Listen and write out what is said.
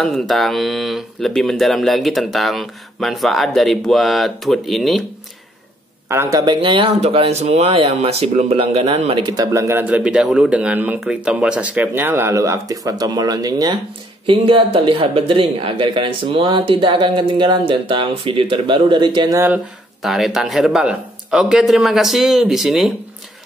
Tentang lebih mendalam lagi tentang manfaat dari buah tuwet ini. Alangkah baiknya ya untuk kalian semua yang masih belum berlangganan, mari kita berlangganan terlebih dahulu dengan mengklik tombol subscribe-nya, lalu aktifkan tombol loncengnya hingga terlihat berdering agar kalian semua tidak akan ketinggalan tentang video terbaru dari channel Taretan Herbal. Oke, terima kasih di sini.